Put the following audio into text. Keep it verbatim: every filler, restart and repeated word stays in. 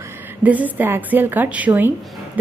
This is the axial cut showing the